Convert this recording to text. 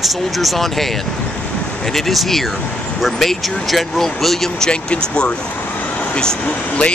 Soldiers on hand, and it is here where Major General William Jenkins Worth is laid.